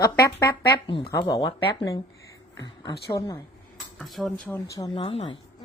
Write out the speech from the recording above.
เอาแป๊บแป๊บแป๊บเขาบอกว่าแป๊บหนึ่ง อ่ะเอาชนหน่อยเอาชนชนชนน้องหน่อย